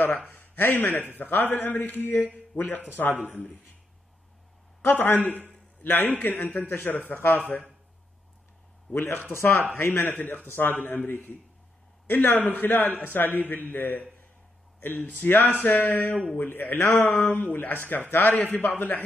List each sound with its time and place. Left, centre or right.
0.3 s a man's voice: left
4.8 s a man's voice: left
6.7 s a man's voice: left
7.3 s a man's voice: left
8.9 s a man's voice: left
9.8 s a man's voice: left
12.1 s a man's voice: left